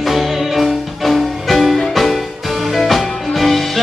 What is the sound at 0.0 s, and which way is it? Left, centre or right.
Music, centre.